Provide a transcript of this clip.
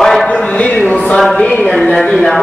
Wailul lil musallin alladzina.